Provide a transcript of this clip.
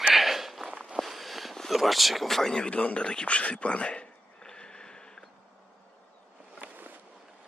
Zobaczcie, jak on fajnie wygląda, taki przysypany.